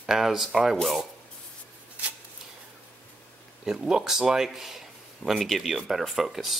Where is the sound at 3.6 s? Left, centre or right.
Centre.